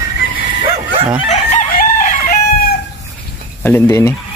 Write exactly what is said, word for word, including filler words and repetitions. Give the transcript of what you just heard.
Ha? Alin din eh?